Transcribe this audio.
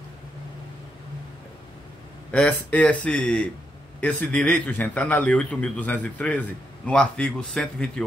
Esse direito, gente, está na Lei 8.213, no artigo 128.